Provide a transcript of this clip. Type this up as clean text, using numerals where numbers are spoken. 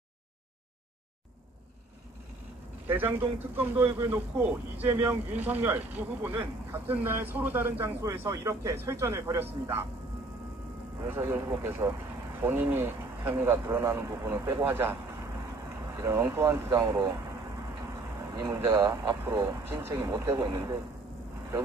대장동 특검 도입을 놓고 이재명, 윤석열 두 후보는 같은 날 서로 다른 장소에서 이렇게 설전을 벌였습니다. 윤석열 후보께서 본인이 혐의가 드러나는 부분을 빼고 하자, 이런 엉뚱한 주장으로 이 문제가 앞으로 진척이 못 되고 있는데.